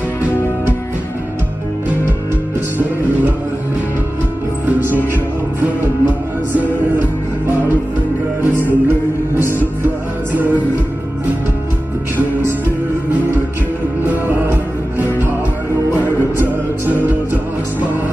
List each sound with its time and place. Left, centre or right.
4.6 s music: right
10.3 s music: right
14.0 s music: right
16.8 s music: right